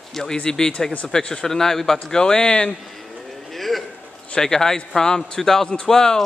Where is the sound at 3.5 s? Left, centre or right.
Centre.